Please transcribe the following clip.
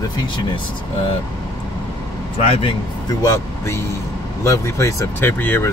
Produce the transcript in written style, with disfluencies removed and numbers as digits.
The Feationist, driving throughout the lovely place of Tempe,